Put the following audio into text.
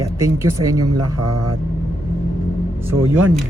Thank you sa inyong lahat. So yun.